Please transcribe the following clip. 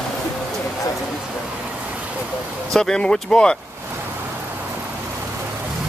What's up, Emma? What you bought?